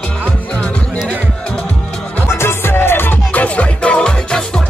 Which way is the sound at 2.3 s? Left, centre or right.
Left.